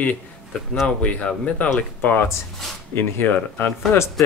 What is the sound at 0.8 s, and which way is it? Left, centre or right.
Speech, left.